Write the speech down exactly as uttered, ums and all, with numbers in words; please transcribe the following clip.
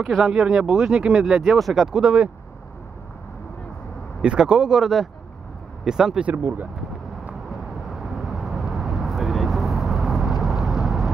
Жонглирование булыжниками для девушек. Откуда вы? Из какого города? Из Санкт-Петербурга. Проверяйте.